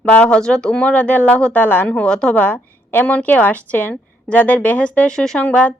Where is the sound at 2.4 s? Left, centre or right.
Left.